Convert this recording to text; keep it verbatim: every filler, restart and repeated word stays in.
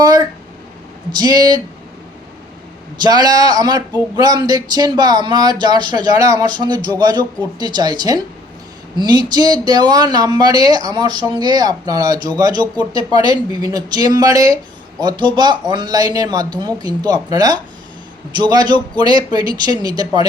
যে যারা আমার প্রোগ্রাম দেখছেন বা আমার যার যারা আমার সঙ্গে যোগাযোগ করতে চাইছেন, নিচে দেওয়া নাম্বারে আমার সঙ্গে আপনারা যোগাযোগ করতে পারেন। বিভিন্ন চেম্বারে অথবা অনলাইনের মাধ্যমেও কিন্তু আপনারা যোগাযোগ করে প্রেডিকশন নিতে পারেন।